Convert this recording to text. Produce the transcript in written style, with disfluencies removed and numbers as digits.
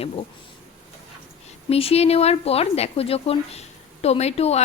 নেব। মিশিয়ে নেওয়ার পর দেখো যখন টমেটো।